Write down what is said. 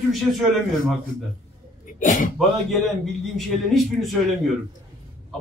Bir şey söylemiyorum hakkında. Bana gelen bildiğim şeylerin hiçbirini söylemiyorum.